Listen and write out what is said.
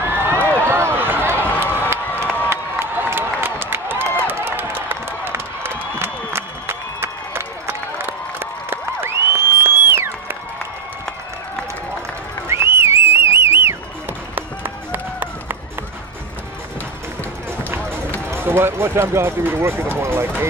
So what time do I have to be to work in the morning? Like 8?